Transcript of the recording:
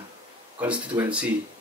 constituency.